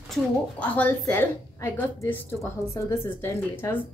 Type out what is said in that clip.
Two kwa wholesale. I got this two kwa wholesale. This is 10 liters.